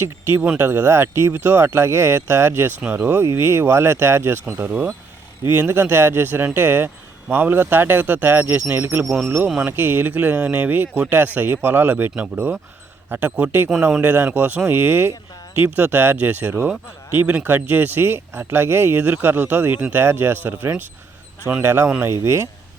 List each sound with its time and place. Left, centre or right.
0.0 s speech: right
4.6 s speech: centre
9.0 s speech: centre
9.6 s speech: right